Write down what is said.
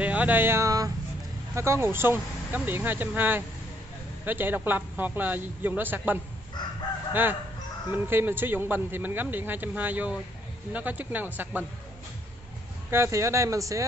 Thì ở đây nó có nguồn xung cắm điện 220 để chạy độc lập hoặc là dùng để sạc bình ha. Khi mình sử dụng bình thì mình cắm điện 220 vô, nó có chức năng là sạc bình. Ok, thì ở đây mình sẽ